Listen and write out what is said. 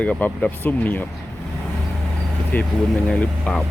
กับปรับดับซุ่มนี่ครับ จะเทปูนยังไงหรือเปล่า